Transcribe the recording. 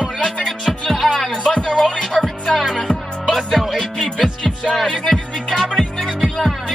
Let's take a trip to the islands. Bust that rollie, perfect timing. Bust down AP, bitch, keep shining. These niggas be capping, these niggas be lying.